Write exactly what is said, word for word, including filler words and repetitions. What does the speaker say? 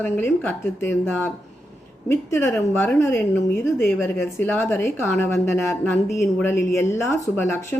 கற்றுத் தேர்ந்தார். மித்திரரும் வருணர் என்னும் இரு தேவர்கள் சிலாதரை காண வந்தனர். நந்தியின் உடலில் எல்லா சுப லட்சண.